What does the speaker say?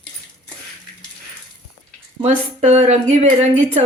मस्त रंगीबेरंगी.